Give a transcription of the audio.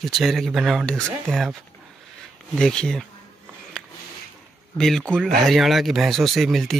के चेहरे की बनावट देख सकते हैं आप। देखिए बिल्कुल हरियाणा की भैंसों से मिलती।